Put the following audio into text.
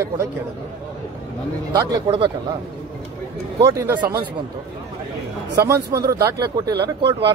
ಕೂಡ ಕೇಳಿದ್ರು, ದಾಖಲೆ ಕೊಡಬೇಕಲ್ಲ. ಕೋರ್ಟಿಂದ ಸಮನ್ಸ್ ಬಂತು, ಸಮನ್ಸ್ ಬಂದ್ರು ದಾಖಲೆ ಕೊಟ್ಟಿಲ್ಲ ಅಂದ್ರೆ ಕೋರ್ಟ್.